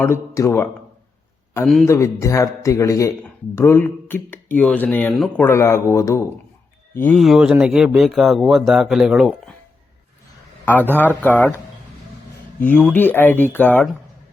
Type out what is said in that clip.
ಮಾಡುತ್ತಿರುವ ಅಂಧ ವಿದ್ಯಾರ್ಥಿಗಳಿಗೆ ಬ್ರೈಲ್ ಕಿಟ್ ಯೋಜನೆಯನ್ನು ಕೊಡಲಾಗುವುದು. ಈ ಯೋಜನೆಗೆ ಬೇಕಾಗುವ ದಾಖಲೆಗಳು: ಆಧಾರ್ card, UDID card.